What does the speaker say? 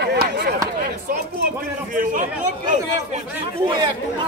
É só boa que não vê, só boa que não vê. O Hector.